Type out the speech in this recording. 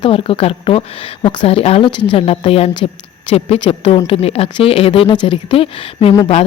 ఎంతవరకు కరెక్టో ఒకసారి ఆలోచించండి అత్తయ్య అని చెప్తూ ఉంటుంది. అక్షయ్ ఏదైనా జరిగితే మేము బాధ.